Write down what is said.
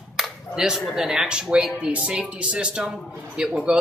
This will then actuate the safety system. It will go